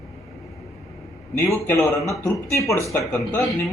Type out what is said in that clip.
ನೀವು ಕೆಲವರನ್ನ ತೃಪ್ತಿ ಪಡಿಸ್ತಕ್ಕಂಥ ನಿಮ್ಮ.